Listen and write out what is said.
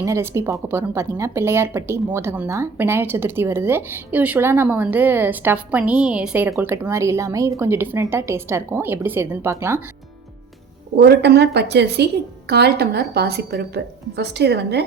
என்ன ரெசிபி பார்க்க போகிறோம்னு பார்த்தீங்கன்னா பிள்ளையார்பட்டி மோதகம் தான். விநாயகர் சதுர்த்தி வருது. யூஸ்வலாக நம்ம வந்து ஸ்டஃப் பண்ணி செய்கிற கொழுக்கட்டை மாதிரி இல்லாமல் இது கொஞ்சம் டிஃப்ரெண்ட்டாக டேஸ்ட்டாக இருக்கும். எப்படி செய்யுதுன்னு பார்க்கலாம். ஒரு டம்ளர் பச்சரிசி, கால் டம்ளர் பாசிப்பருப்பு. ஃபஸ்ட்டு இதை வந்து